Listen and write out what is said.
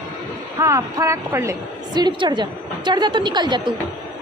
हाँ, फराक पकड़ ले, सीढ़ी पे चढ़ जा, चढ़ जा तो निकल जा तू।